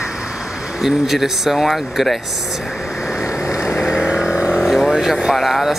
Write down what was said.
Indo em direção à Grécia. E hoje a parada